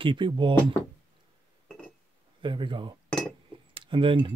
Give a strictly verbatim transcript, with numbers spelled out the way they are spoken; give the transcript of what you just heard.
Keep it warm. There we go. And then